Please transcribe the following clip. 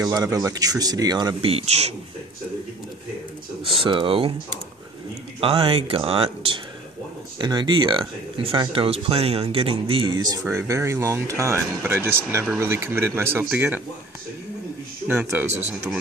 A lot of electricity on a beach. So I got an idea. In fact, I was planning on getting these for a very long time, but I just never really committed myself to get them. Not those wasn't the ones.